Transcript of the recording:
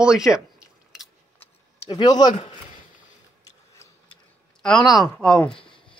Holy shit. It feels like, I don't know. Oh.